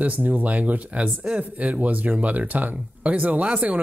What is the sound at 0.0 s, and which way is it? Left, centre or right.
Speech, right.